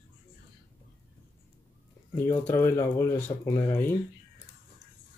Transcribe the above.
Y otra vez la vuelves a poner ahí.